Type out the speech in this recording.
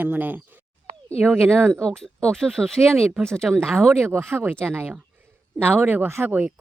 때문에 여기는 옥수수 수염이 벌써 좀 나오려고 하고 있잖아요. 나오려고 하고 있고.